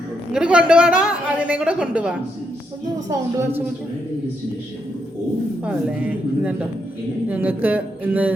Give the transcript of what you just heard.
ഇങ്ങോട്ട് കൊണ്ടുപോടാ, അതിനെ കൂടെ കൊണ്ടുപോവാ. ഒന്ന് സൗണ്ട് കുറച്ച് കൂട്ടി അല്ലേ? ഇന്നുണ്ടോ ഞങ്ങൾക്ക് ഇന്ന്.